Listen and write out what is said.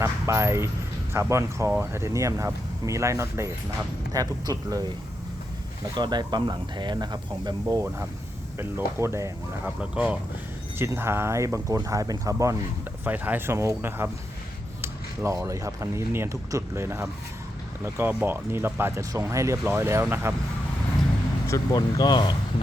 ครับปลายคาร์บอนคอไทเทเนียมนะครับ มีไล่น็อตเลสนะครับ แทบทุกจุดเลย แล้วก็ได้ปั๊มหลังแท้นะครับของ Brembo นะครับ เป็นโลโก้แดงนะครับ แล้วก็ชิ้นท้ายบังโคลนท้ายเป็นคาร์บอน ไฟท้าย smoke นะครับ หล่อเลยครับคันนี้เนียนทุกจุดเลยนะครับ แล้วก็เบาะนี่เราปาจัดทรงให้เรียบร้อยแล้วนะครับ ชุดบนก็